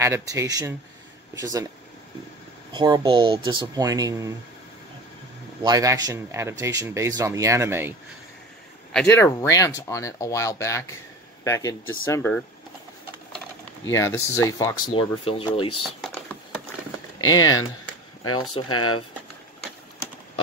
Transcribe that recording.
Adaptation, which is a horrible, disappointing live-action adaptation based on the anime. I did a rant on it a while back, back in December. Yeah, this is a Fox Lorber Films release. And I also have